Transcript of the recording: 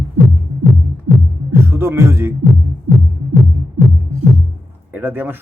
শুধু মিউজিক, এটা দিয়ে আমার।